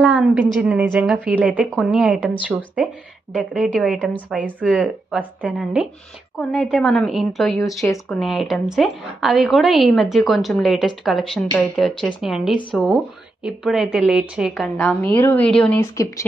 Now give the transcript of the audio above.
అనిపించింది నిజంగా ఫీల్ అయితే. కొన్ని ఐటమ్స్ చూస్తే decorative items wise వస్తేనండి, కొన్ని అయితే మనం ఇంట్లో యూజ్ చేసుకునే ఐటమ్సే, అవి కూడా ఈ మధ్య కొంచెం లేటెస్ట్ కలెక్షన్తో అయితే వచ్చేసినాయి అండి. సో ఇప్పుడైతే లేట్ చేయకుండా మీరు వీడియోని స్కిప్